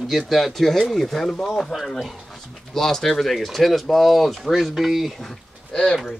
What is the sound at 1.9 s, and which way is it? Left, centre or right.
Speech, centre.